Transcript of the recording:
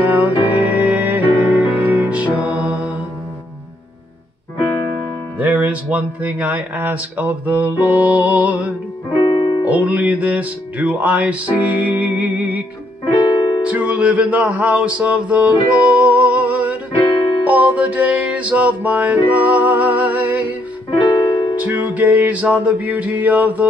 Salvation. There is one thing I ask of the Lord, only this do I seek, to live in the house of the Lord all the days of my life, to gaze on the beauty of the